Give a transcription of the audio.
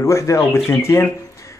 بالوحدة أو بالثنتين.